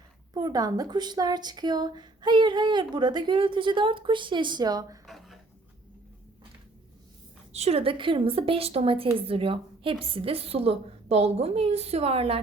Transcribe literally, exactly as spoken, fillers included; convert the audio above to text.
Buradan da kuşlar çıkıyor. Hayır hayır, burada gürültücü dört kuş yaşıyor. Şurada kırmızı beş domates duruyor. Hepsi de sulu, dolgun ve yüz yuvarlak.